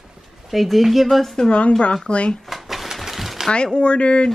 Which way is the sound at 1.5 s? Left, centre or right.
Left.